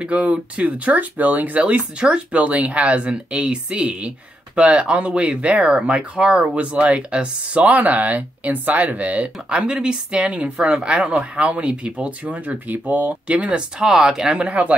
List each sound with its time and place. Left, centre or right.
0.0 s speech: right
13.3 s speech: right